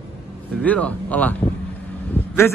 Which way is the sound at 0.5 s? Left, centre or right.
Centre.